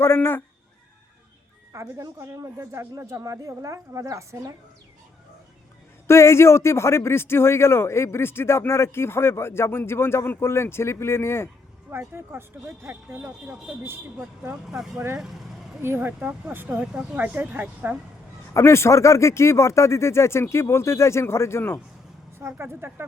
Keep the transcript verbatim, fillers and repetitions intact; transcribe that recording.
করেন না? আবেদন করার মধ্যে যাগুলো জমা দিই ওগুলা আমাদের আসে না। তো এই যে অতি ভারী বৃষ্টি হয়ে গেল, এই বৃষ্টিতে আপনারা কিভাবে বা- যাবন জীবনযাপন করলেন ছেলেপিলে নিয়ে? হয়তো কষ্ট করে থাকতে হলো, অতিরিক্ত বৃষ্টি পড়তো, তারপরে ই হয়তো কষ্ট হতো, হয়তো থাকতাম। আপনি সরকারকে কি বার্তা দিতে চাইছেন, কি বলতে চাইছেন ঘরের জন্য? সরকার যদি একটা।